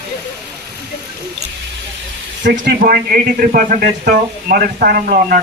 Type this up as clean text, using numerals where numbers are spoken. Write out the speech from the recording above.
60.83 పర్సెంటేజ్తో మొదటి స్థానంలో ఉన్నాడు.